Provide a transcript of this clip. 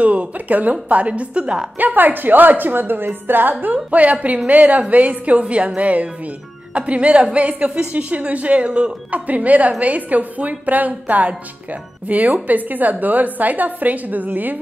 Porque eu não paro de estudar. E a parte ótima do mestrado foi a primeira vez que eu vi a neve. A primeira vez que eu fiz xixi no gelo. A primeira vez que eu fui pra Antártica. Viu? Pesquisador, sai da frente dos livros.